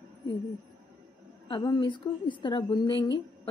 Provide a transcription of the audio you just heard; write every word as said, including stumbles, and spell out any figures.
ये देखिए, अब हम इसको इस तरह बुन देंगे।